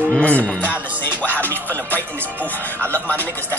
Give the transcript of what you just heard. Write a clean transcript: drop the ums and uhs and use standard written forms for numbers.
One sip of Alizé will have me feeling right in this booth. I love my niggas that.